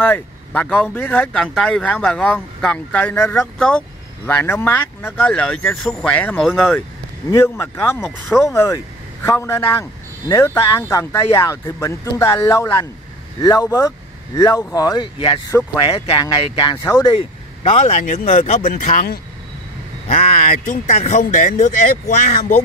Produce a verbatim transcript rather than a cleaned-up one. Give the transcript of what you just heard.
Ơi, bà con biết hết cần tây phải không bà con? Cần tây nó rất tốt và nó mát, nó có lợi cho sức khỏe của mọi người. Nhưng mà có một số người không nên ăn. Nếu ta ăn cần tây vào thì bệnh chúng ta lâu lành, lâu bớt, lâu khỏi và sức khỏe càng ngày càng xấu đi. Đó là những người có bệnh thận. À, chúng ta không để nước ép quá hai mươi bốn.